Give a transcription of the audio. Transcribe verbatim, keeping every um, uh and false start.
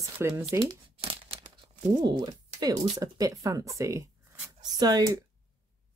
Flimsy. Ooh, it feels a bit fancy. So